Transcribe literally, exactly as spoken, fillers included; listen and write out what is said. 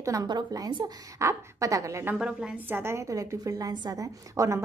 तो number of lines आप पता कर लें। Number of lines ज़्यादा है तो electric field lines ज़्यादा है और नंबर।